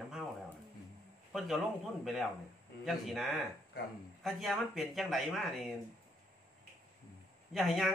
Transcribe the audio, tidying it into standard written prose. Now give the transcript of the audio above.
นำเฮาแล้วนะ เพิ่นก็ลงทุนไปแล้วเนี่ย จังซี่นะ ครับ คันเที่ยมันเป็นจังไดมานี่ อย่าให้ย่าง